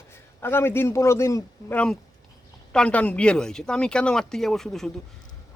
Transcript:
আগামী দিন 15 দিন এরম টান টান বিয়ে রয়েছে, তো আমি কেন মারতে যাবো শুধু শুধু?